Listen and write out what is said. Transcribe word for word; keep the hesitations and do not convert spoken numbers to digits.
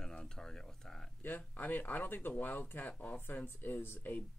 On target with that. Yeah, I mean, I don't think the Wildcat offense is a